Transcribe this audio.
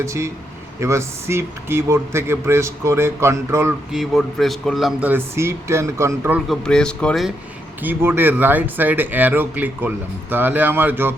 এবার shift keyboard থেকে press করে control keyboard press করলাম, তাহলে শিফট অ্যান্ড কন্ট্রোলকে প্রেস করে কিবোর্ডের রাইট সাইডে অ্যারো ক্লিক করলাম, তাহলে আমার যত